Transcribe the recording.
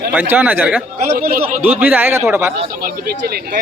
55,000 का? दूध भी आहे का थोडंफार?